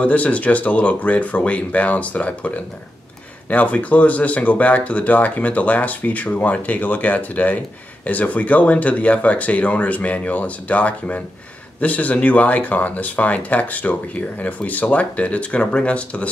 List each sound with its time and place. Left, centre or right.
0.0 s speech: left